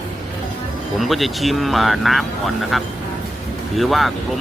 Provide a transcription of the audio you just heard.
ผมก็จะชิมน้ำก่อนนะครับ ถือว่ากลม